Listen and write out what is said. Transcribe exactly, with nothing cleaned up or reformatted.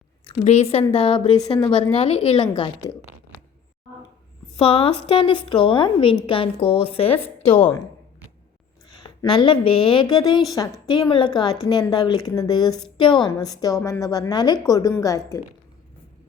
Breeze എന്താ? Breeze എന്ന് പറഞ്ഞാൽ ഇളം കാറ്റ്. Fast and strong wind can cause a storm. നല്ല വേഗതയും ശക്തിയുമുള്ള കാറ്റിനെ എന്താ വിളിക്കുന്നത്? സ്റ്റോം. സ്റ്റോം എന്ന് പറഞ്ഞാൽ കൊടുങ്കാറ്റ്.